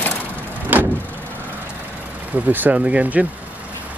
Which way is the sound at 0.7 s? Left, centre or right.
Right.